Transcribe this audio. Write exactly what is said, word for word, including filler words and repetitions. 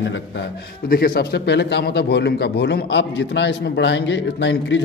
लगता है। तो देखिए सबसे पहले काम होता है वॉल्यूम का। वॉल्यूम आप जितना इसमें बढ़ाएंगे उतना इंक्रीज।